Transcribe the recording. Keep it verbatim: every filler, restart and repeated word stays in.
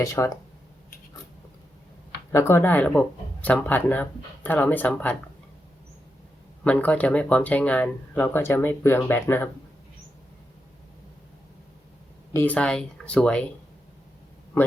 ช็อต แล้วก็ได้ระบบสัมผัสนะครับ ถ้าเราไม่สัมผัส มันก็จะไม่พร้อมใช้งาน เราก็จะไม่เปลืองแบตนะครับ ดีไซน์สวย